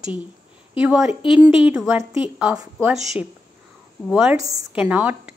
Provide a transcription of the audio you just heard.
You are indeed worthy of worship. Words cannot.